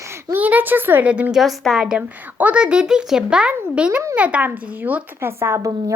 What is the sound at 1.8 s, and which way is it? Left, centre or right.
A child's voice, centre.